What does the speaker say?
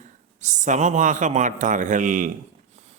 சமமாக மாட்டார்கள்.